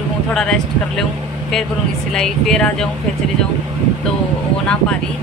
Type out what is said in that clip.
थोड़ा रेस्ट कर लूँ, फिर करूँगी सिलाई, फिर आ जाऊँ, फिर चली जाऊँ, तो वो ना पा रही।